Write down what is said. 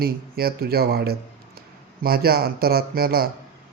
या तुझ्या वाड्यात. माझ्या अंतरात्म्याला.